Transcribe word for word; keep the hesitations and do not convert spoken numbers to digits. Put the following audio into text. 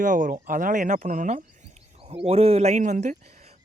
வரும். அதனால் என்ன பண்ணணும்னா, ஒரு லைன் வந்து.